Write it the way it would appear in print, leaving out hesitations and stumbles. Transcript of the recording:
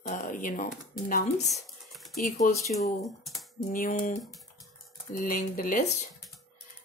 nums equals to new linked list.